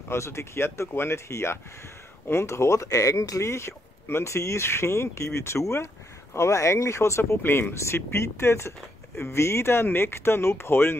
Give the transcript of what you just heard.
Also die gehört da gar nicht her. Und hat eigentlich, man, sie ist schön, gebe ich zu, aber eigentlich hat sie ein Problem. Sie bietet weder Nektar noch Pollen.